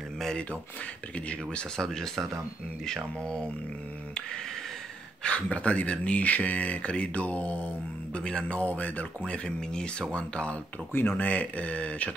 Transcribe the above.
Nel merito, perché dice che questa statua è già stata, diciamo, imbrattata di vernice, credo 2009, da alcune femministe o quant'altro. Qui non è